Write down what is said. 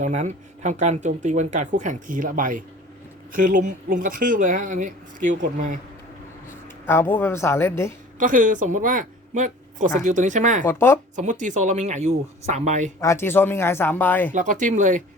เหล่านั้นทำการโจมตี vanguard คู่แข่งทีละใบ คือลุมลุมกระทืบเลยฮะ อันนี้ skill กดมา เอาพูดเป็นภาษาเล่นดิ ก็คือสมมุติว่าเมื่อกด skill ตัวนี้ใช่ไหม กดปุ๊บ สมมติ G zone เรามีหงายอยู่สามใบ G zone มีหงายสามใบ แล้วก็จิ้มเลย